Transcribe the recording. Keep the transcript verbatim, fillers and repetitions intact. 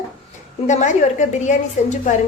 இந்த மாதிரி ஒருக்க பிரியாணி செஞ்சு பாருங்கள்.